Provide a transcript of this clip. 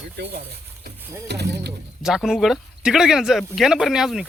झाकण उघड. तिकडे घे ना, घे ना बरं अजून एक.